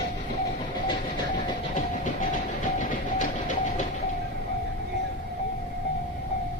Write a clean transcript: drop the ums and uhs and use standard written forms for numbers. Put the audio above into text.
(no speech)